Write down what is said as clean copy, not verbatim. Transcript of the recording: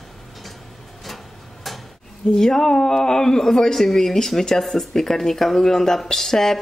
Jam! Właśnie wyjęliśmy ciasto z piekarnika. Wygląda